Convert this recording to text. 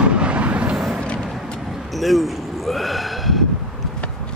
No.